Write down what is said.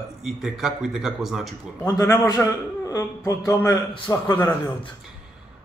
I te kako znači puno. Onda ne može po tome svako da radi ovde.